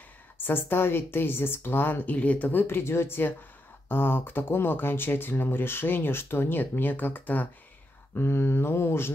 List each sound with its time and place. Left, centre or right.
0.4 s speech: left